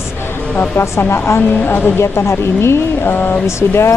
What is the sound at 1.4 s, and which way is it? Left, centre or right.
Speech, left.